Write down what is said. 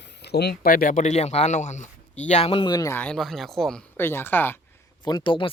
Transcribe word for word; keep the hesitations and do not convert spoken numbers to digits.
ผมไปแบบบ่ได้เลี้ยงผาเนาะหั่นอีกอย่างมันมื่นหญ้าเห็นบ่หญ้าค้อมเอ้ยหญ้าคาฝนตกมา